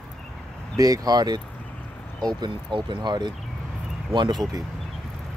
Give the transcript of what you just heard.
Big-hearted, open-hearted, wonderful people.